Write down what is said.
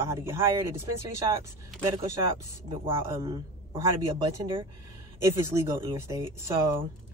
How to get hired at dispensary shops, medical shops, but while or how to be a budtender if it's legal in your state. So